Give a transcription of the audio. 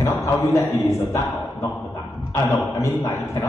Cannot tell you that it is a duct or not a duct. No, I mean like it cannot.